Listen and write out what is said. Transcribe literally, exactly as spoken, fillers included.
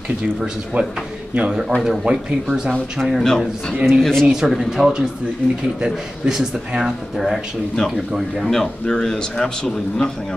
Could do versus what, you know, are there white papers out of China? No. Is any, It's- any sort of intelligence to indicate that this is the path that they're actually No. thinking of going down? No, there is absolutely nothing.